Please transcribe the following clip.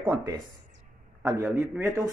Acontece? Ali mesmo tem um